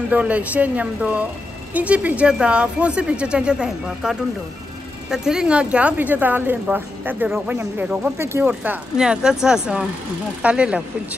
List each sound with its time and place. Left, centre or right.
0.1 s speech: centre